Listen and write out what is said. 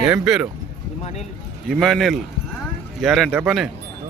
ఏం పేరు? ఇమానిల్. గ్యారంటీ పని?